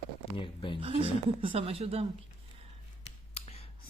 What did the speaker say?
Niech będzie. Same siódemki.